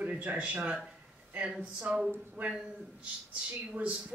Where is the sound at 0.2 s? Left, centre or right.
Right.